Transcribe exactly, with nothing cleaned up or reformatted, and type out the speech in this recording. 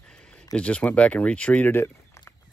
It just went back and retreated it.